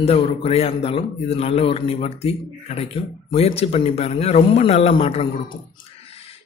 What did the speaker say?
எந்த ஒரு குறையாக இருந்தாலும் இது நல்ல ஒரு நிவர்த்தி கிடைக்கும். முயற்சி பண்ணி பாருங்கள், ரொம்ப நல்ல மாற்றம் கொடுக்கும்.